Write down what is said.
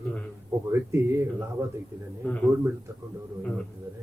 ಒಬ್ಬ ವ್ಯಕ್ತಿ ಲಾಭ ತೆಗಿತಿದ್ದಾನೆ, ಗೋಲ್ಡ್ ಮೆಡಲ್ ತಕೊಂಡವರು ಏನ್ ಮಾಡ್ತಿದ್ದಾರೆ.